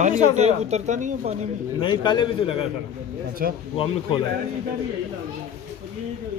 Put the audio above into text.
ये टेप उतरता नहीं है पानी में? नहीं, पहले भी तो लगा था। अच्छा, वो हमने खोला है।